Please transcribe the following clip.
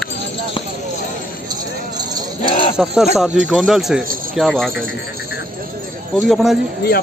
सफ्तर साहब जी गोंदल से, क्या बात है जी। वो भी अपना जी?